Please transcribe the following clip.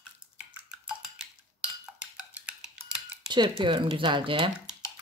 Çırpıyorum güzelce.